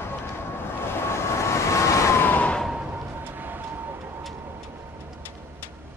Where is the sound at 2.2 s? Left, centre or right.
Left.